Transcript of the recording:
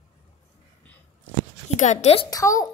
He got this toe.